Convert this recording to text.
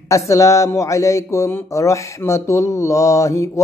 আসসালামু আলাইকুম রহমতুল্লাহি।